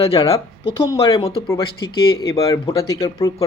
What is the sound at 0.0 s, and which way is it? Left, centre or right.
Speech, left.